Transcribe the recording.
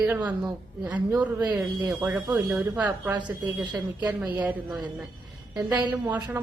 വന്നു, 500 രൂപയല്ലേ, കുഴപ്പമില്ല, ഒരു പ്രാവശ്യത്തേക്ക് ക്ഷമിക്കാൻ വയ്യായിരുന്നോ എന്ന്. എന്തായാലും മോഷണം.